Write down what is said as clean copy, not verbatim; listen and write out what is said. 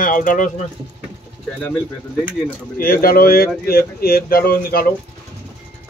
और डालो उसमें। चाइना मिल पे तो ले लिए ना तो। एक डालो, एक एक एक डालो, निकालो।